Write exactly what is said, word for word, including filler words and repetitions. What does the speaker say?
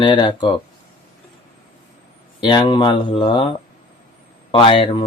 একক। ইয়াংমাল হলো পায়ের।